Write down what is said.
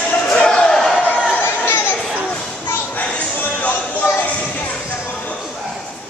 I just showed you all four basic kicks of Taekwondo.